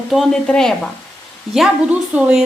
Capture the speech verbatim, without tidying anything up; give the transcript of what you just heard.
То не треба. Я буду солити.